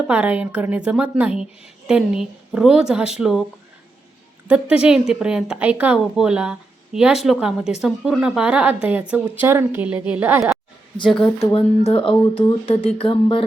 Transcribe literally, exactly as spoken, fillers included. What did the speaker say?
पारायण करणे जमत नाही त्यांनी रोज हा श्लोक दत्तजयंतीपर्यंत ऐकावं, बोला. या श्लोकामध्ये संपूर्ण बारा अध्यायाचं उच्चारण केलं गेलं आहे. जगतवंद अवधूत दिगंबर.